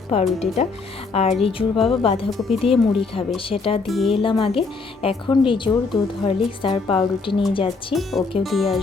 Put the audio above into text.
পাউরুটিটা। আর রিজুর বাবা বাঁধাকপি দিয়ে মুড়ি খাবে, সেটা দিয়ে এলাম আগে। এখন রিজুর দুধ হরলিক্স আর পাউরুটি নিয়ে যাচ্ছি, ওকেও দিয়ে আসবো।